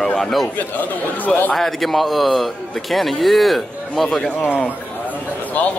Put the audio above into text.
Bro, I know. You got the other one. I had to get my the Canon, yeah. Motherfucking.